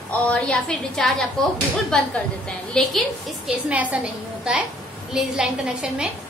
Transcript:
और या फिर रिचार्ज आपको बिल्कुल बंद कर देते हैं। लेकिन इस केस में ऐसा नहीं होता है lease line connection में।